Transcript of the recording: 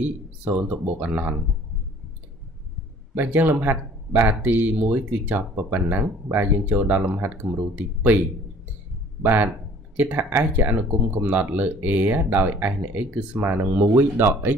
0ទៅបូកអនន្ត។ បាទអញ្ចឹងលំហាត់បាទទី1គឺចប់ប៉ុណ្ណឹង។ បាទយើងចូលដល់លំហាត់គំរូទី2។ បាទគេថា s ជាអនុគមកំណត់លើ a ដោយ s នៃ x គឺស្មើនឹង1ដក x។